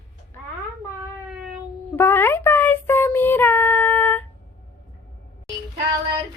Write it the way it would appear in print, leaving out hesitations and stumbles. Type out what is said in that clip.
Bye bye. Bye bye, Samira. Color.